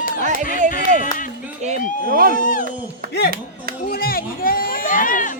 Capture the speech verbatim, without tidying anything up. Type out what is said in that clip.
ไอ้พี่ไอ้พี่ เกม คู่แรกอีกแล้ว